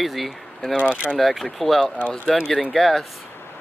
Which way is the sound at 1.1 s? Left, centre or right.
Centre.